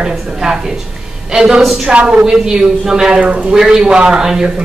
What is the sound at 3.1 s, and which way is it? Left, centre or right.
Speech, right.